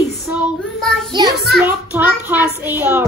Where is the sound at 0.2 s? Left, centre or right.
Centre.